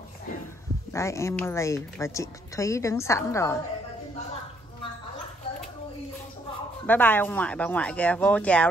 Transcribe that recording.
Đây Emily và chị Thúy đứng sẵn rồi. Bye bye ông ngoại bà ngoại kìa, vô chào.